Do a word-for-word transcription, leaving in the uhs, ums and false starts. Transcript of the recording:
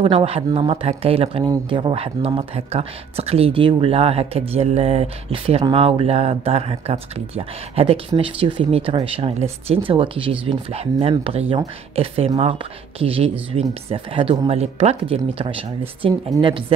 واحد النمط هكا الا بغينا نديرو واحد النمط هكا تقليدي ولا هكا ديال الفيرما ولا الدار هكا تقليدية. هذا كيف ما شفتيو فيه متر وعشرين على ستين، حتى هو كيجي زوين في الحمام، brillant effet marbre، كيجي زوين بزاف. هادو هما les plaques ديال متر وعشرين على ستين، عندنا بزاف.